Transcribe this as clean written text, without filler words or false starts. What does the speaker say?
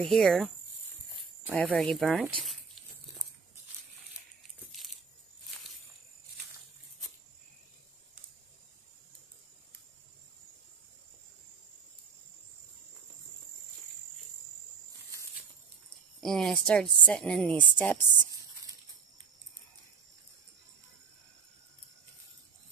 Here, I've already burnt. And I started setting in these steps.